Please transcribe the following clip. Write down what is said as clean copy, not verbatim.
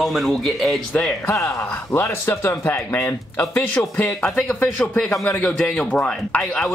Roman will get Edge there. A lot of stuff to unpack, man. Official pick. I think official pick, I'm going to go Daniel Bryan. I